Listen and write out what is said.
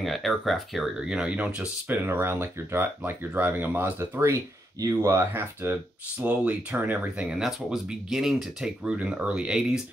An aircraft carrier. You know, you don't just spin it around like you're driving a Mazda 3. You have to slowly turn everything, and that's what was beginning to take root in the early 80s.